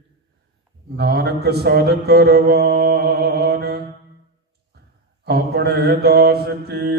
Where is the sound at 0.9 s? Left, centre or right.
Right.